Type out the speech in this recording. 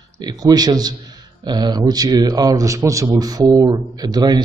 Equations which are responsible for dryness.